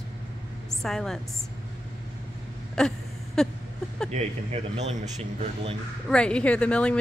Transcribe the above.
Silence. Yeah, you can hear the milling machine gurgling. Right, you hear the milling